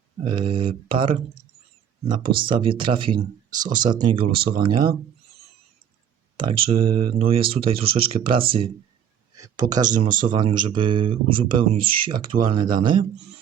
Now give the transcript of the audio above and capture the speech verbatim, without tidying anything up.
par na podstawie trafień z ostatniego losowania. Także no jest tutaj troszeczkę pracy po każdym losowaniu, żeby uzupełnić aktualne dane.